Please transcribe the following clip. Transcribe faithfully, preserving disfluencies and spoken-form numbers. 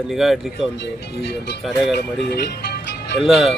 ನಿಗಾ ಇಡಲಿಕ್ಕೆ ಒಂದು ಈ ಒಂದು ಕಾರ್ಯಾಗಾರ ಮಾಡಿದ್ದೀವಿ ಎಲ್ಲ.